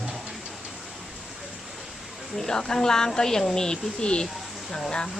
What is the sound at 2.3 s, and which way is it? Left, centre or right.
Speech, centre.